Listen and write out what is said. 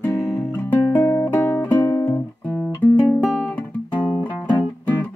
Ré.